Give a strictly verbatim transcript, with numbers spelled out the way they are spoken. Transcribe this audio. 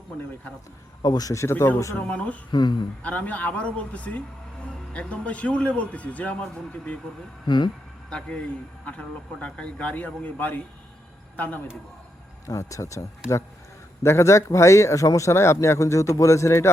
মানে ভাই খারাপ না। অবশ্যই, সেটা তো অবশ্যই। মিডিয়ার লোকেরাও মানুষ। হুম হুম। আর আমি আবারও বলতেছি, একদম ভাই শিওরলি বলতেছি, যে আমার বোনকে বিয়ে করবে হুম তাকে এই আঠারো লক্ষ টাকা, এই গাড়ি এবং এই বাড়ি তার নামে দিব। আচ্ছা আচ্ছা, যাক, দেখা যাক ভাই, সমস্যা নাই। আপনি এখন যেহেতু বলেছেন এটা।